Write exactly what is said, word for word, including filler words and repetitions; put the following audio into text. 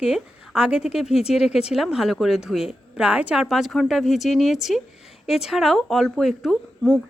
আগে থেকে ভিজিয়ে রেখেছিলাম ভালো করে ধুয়ে, প্রায় চার পাঁচ ঘন্টা ভিজিয়ে নিয়েছি। এছাড়াও অল্প একটু মুগ।